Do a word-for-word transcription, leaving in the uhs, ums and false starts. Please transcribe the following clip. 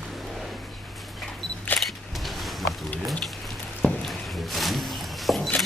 Gratuluję. Gratuluję pani.